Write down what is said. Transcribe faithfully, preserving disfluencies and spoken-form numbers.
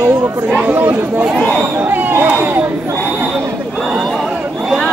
Uva perquè no.